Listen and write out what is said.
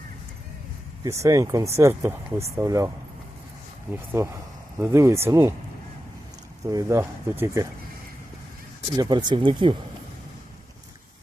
Пісень, концерту виставляв. Ніхто не дивиться, ну, то і да, то тільки для працівників.